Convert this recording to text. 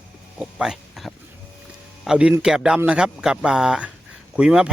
กบไปนะครับ เอาดินแกบดำนะครับ กับ ขุยมะพ